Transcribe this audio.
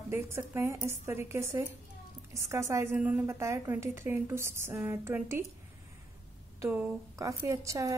देख सकते हैं इस तरीके से इसका साइज इन्होंने बताया 23 × 20, तो काफ़ी अच्छा है।